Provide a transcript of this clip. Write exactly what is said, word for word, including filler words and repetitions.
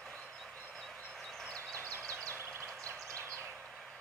(no speech)